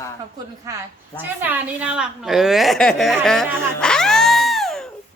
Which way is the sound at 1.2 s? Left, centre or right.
Centre.